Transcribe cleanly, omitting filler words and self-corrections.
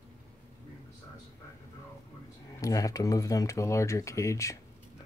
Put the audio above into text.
I'm gonna have to move them to a larger cage.